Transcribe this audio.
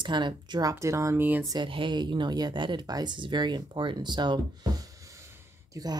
Kind of dropped it on me and said, hey, you know, yeah, that advice is very important. So you guys.